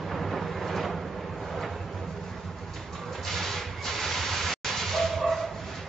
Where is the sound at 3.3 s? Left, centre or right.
Centre.